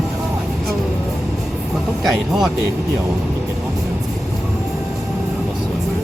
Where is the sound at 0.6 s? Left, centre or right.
Centre.